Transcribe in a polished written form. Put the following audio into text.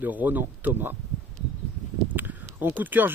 De Ronan Thomas. En coup de cœur, je